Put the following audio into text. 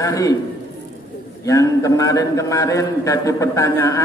Yang kemarin-kemarin jadi pertanyaan.